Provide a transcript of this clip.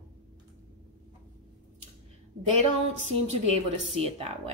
They don't seem to be able to see it that way.